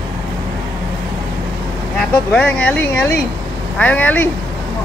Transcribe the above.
Ngatut wae ngeli. Ayo ngeli.